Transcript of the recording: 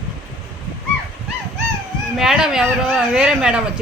Madam ఎవరో వేరే madam వచ్చి.